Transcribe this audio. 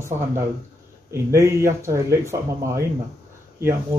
Fanau i nei ata e le i faamamaina ia mo.